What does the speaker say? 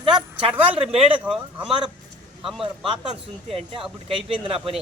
చడదాలు రే మేడకు హమార బాతాన్ సుంతి అంటే అప్పటికి అయిపోయింది నా పని.